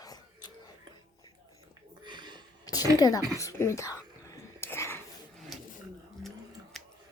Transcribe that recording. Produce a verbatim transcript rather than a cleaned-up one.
튕겨 나갔습니다.